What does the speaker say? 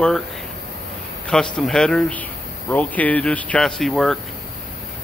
Work, custom headers, roll cages, chassis work.